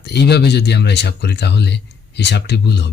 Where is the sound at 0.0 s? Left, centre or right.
Left.